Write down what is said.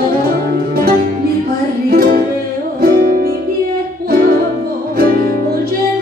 Mi barrio, mi viejo amor, oye.